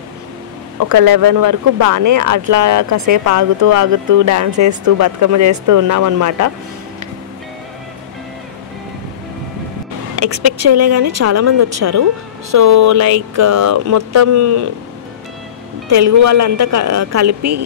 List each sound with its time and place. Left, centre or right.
0.7 s speech: right
10.1 s speech: right
15.9 s speech: right